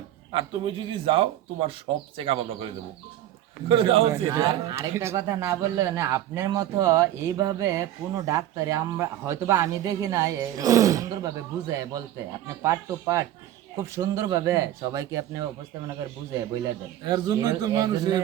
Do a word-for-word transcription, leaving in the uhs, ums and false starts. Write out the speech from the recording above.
আর তুমি যদি যাও তোমার সব চেক আপ আমরা করে দেবো, করে দেওয়া উচিত। আর আরেকটা কথা না বললে না, আপনার মতো এইভাবে কোনো ডাক্তারে আমরা হয়তোবা আমি দেখি নাই এরকম সুন্দরভাবে বুঝায় বলতে। আপনি part two part খুব সুন্দরভাবে সবাইকে আপনি উপস্থাপনা করে বুঝে বইলা দেন। এর জন্যই তো এর মানুষের।